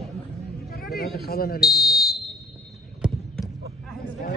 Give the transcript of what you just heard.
هذا خالنا.